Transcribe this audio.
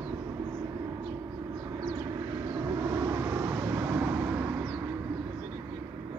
(no speech)